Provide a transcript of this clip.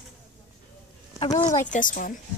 I really like this one.